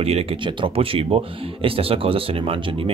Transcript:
Dire che c'è troppo cibo, e stessa cosa se ne mangiano di meno.